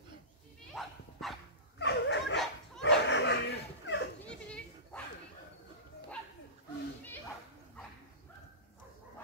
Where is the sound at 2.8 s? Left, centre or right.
Left.